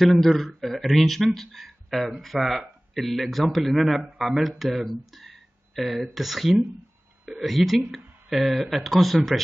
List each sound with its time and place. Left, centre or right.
0.0 s a man's voice: centre